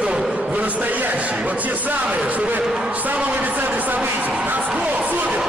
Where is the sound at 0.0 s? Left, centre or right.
Centre.